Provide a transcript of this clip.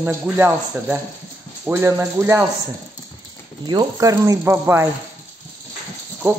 Нагулялся, да? Оля нагулялся. Ёкарный бабай. Сколько